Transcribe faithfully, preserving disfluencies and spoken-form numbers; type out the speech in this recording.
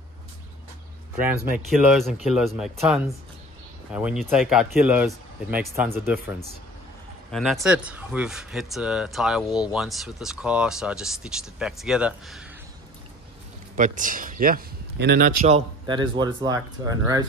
Grams make kilos and kilos make tons. And when you take out kilos, it makes tons of difference. And that's it. We've hit a tire wall once with this car, so I just stitched it back together. But yeah, in a nutshell, that is what it's like to own a race.